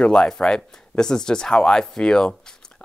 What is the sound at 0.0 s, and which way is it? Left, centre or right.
A man's voice, centre.